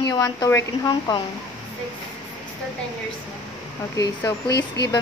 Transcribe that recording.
You want to work in Hong Kong? 6 to 10 years, ma'am. Okay, so please give a